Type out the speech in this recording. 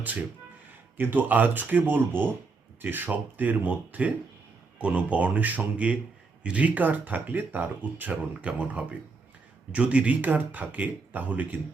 আছে, কিন্তু আজকে বলবো যে শব্দের মধ্যে কোনো বর্ণের সঙ্গে ঋকার থাকলে তার উচ্চারণ কেমন হবে। যদি ঋকার থাকে তাহলে কিন্তু